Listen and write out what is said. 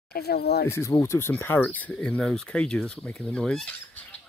This is water with some parrots in those cages. That's what's making the noise.